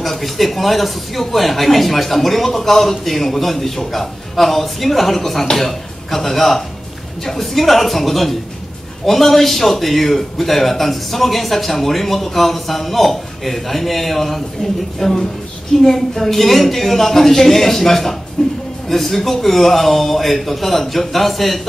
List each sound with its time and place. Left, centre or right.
0.0 s a man's voice: centre